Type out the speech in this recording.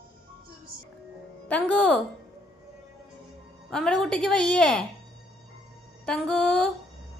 തങ്കു, നമ്മുടെ കുട്ടിക്ക് വയ്യേ? തങ്കു.